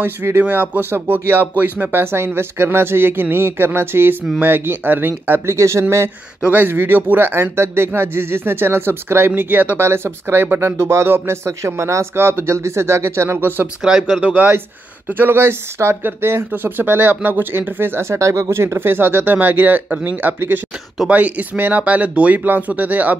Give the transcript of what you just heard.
इस वीडियो में आपको सबको कि आपको इसमें पैसा इन्वेस्ट करना चाहिए कि नहीं करना चाहिए इस Maggi earning application में। तो गाइस वीडियो पूरा एंड तक देखना। जिस जिसने चैनल सब्सक्राइब नहीं किया तो पहले सब्सक्राइब बटन दबा दो अपने सक्षम मनास का, तो जल्दी से जाके चैनल को सब्सक्राइब कर दो गाइस। तो चलो गाइस स्टार्ट करते हैं। तो सबसे पहले अपना कुछ इंटरफेस ऐसा टाइप का कुछ इंटरफेस आ जाता है Maggi earning application. तो भाई इसमें ना पहले दो ही प्लान्स होते थे, अब